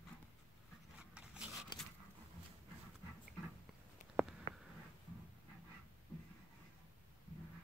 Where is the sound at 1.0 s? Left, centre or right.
Centre.